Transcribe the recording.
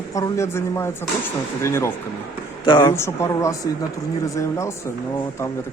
Пару лет занимается точно тренировками. Говорил, что пару раз и на турниры заявлялся, но там, я так